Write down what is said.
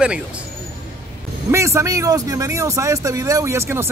Bienvenidos. Mis amigos, bienvenidos a este video y es que nos